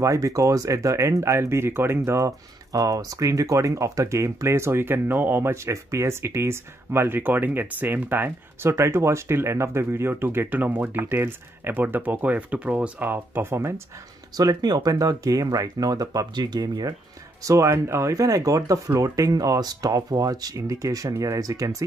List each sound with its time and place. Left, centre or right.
0.0 s speech: right
14.3 s speech: right
17.4 s speech: right